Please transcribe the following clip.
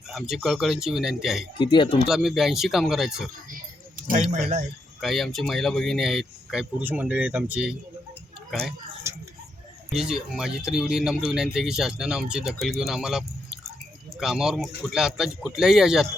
आमची कळकळीची विनंती आहे. किती आहे तुमचं? आम्ही 82 कामगार आहेत सर. काही महिला आहेत. काही आमची महिला भगिनी आहेत, काही पुरुष मंडळी आहेत आमची. काय ही जी माझी तर एवढी नम्र विनंती आहे की शासनानं आमची दखल घेऊन आम्हाला कामावर कुठल्या आता कुठल्याही ह्याच्यात.